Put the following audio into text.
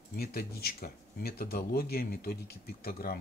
Методичка. Методология методики пиктограмм.